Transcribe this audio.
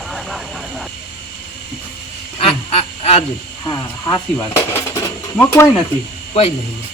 આ જો. હા, હાસી વાત છે. માં કોઈ નથી. કોઈ નહીં.